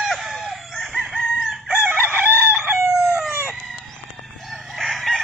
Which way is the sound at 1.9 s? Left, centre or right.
Right.